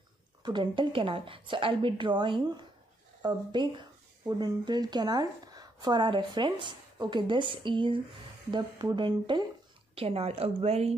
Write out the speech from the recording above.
Pudendal canal. So I'll be drawing a big pudendal canal for our reference. Okay, this is the pudendal canal, a very